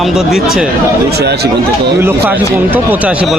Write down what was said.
দাম তো দিচ্ছে। 280 পর্যন্ত। 2 লক্ষ 80 পর্যন্ত, 85 বলে।